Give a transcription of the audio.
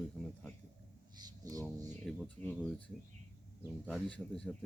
এখানে থাকে এবং এবছরও রয়েছে। এবং তারই সাথে সাথে।